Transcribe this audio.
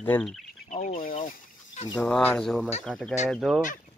दिन। आओ आओ। दीवार जो मैं कट गए दो।